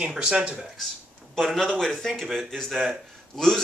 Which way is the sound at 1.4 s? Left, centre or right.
Centre.